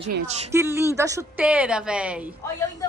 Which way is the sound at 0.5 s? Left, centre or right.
Centre.